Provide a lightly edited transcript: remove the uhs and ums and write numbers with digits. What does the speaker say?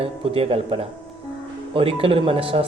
പുതിയ കൽപ്പന. ഒരിക്കലൊരു.